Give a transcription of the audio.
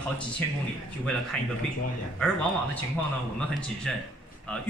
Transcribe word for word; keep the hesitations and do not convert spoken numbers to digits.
跑几千公里就为了看一个病，而往往的情况呢，我们很谨慎，呃。